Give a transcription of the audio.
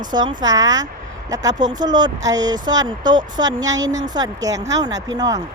สองฝา แล้วก็ผงชูรสไอ้ซ้อนโต๊ะซ้อนใหญ่หนึ่งซ้อนแกงเฮาน่ะพี่น้อง